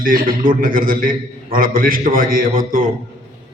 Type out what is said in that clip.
ಬೆಂಗಳೂರು ನಗರದಲ್ಲಿ ಬಹಳ ಬಲಿಷ್ಠವಾಗಿ ಯಾವತ್ತು.